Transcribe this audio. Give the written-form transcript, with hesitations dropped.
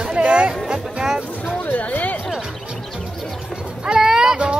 Allez. Impeccable. Le dernier. Allez. Pardon.